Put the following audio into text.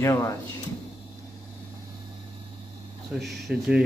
Działać. Coś się dzieje.